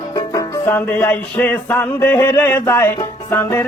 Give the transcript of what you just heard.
সান্দে আইসে সান্দে হেরে যায়, সান্দের।